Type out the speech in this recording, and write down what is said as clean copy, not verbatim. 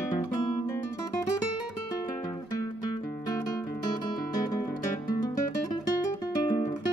(no speech)